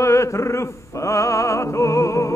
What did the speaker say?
Truffato.